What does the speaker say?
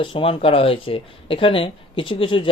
সমান করা হয়েছে। এখানে কিছু কিছু।